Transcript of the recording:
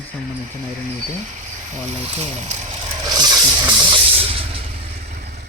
సంబంధించిన ఐరన్ అయితే వాళ్ళైతే తీసుకుంటున్నారు.